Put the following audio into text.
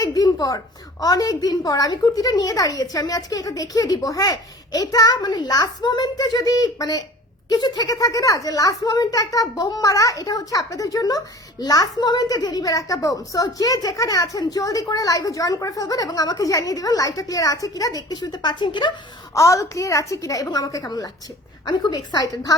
দিন পর, অনেক দিন পর আমি কুর্তিটা নিয়ে দাঁড়িয়েছি। আমি আজকে এটা দেখিয়ে দিব। হ্যাঁ, এটা মানে লাস্ট মোমেন্টে যদি মানে কিছু থেকে থাকে না যে লাস্ট মোমেন্টে একটা বোম মারা, এটা হচ্ছে আপনাদের জন্য লাস্ট মোমেন্টে ডেনিমের একটা বোম। সো যে যেখানে আছেন জলদি করে লাইভে জয়েন করে ফেলবেন এবং আমাকে জানিয়ে দিবেন লাইভটা ক্লিয়ার আছে কিনা, দেখতে শুনতে পাচ্ছেন কিনা, অল ক্লিয়ার আছে কিনা এবং আমাকে কেমন লাগছে। আমি খুব এক্সাইটেড।